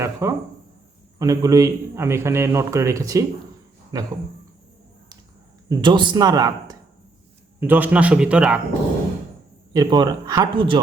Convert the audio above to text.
দেখো অনেকগুলোই আমি এখানে নোট করে রেখেছি। দেখো, জ্যোৎস্না রাত, জ্যোৎস্না শোভিত রাত। এরপর হাঁটু জল।